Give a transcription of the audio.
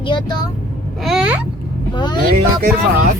ગયો તો. મમ્મી. અહીંયા.